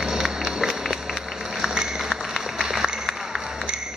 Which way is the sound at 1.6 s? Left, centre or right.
Centre.